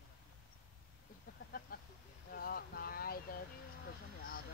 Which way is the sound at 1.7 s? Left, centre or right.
Left.